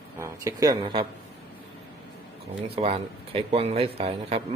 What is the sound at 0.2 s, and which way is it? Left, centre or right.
Speech, centre.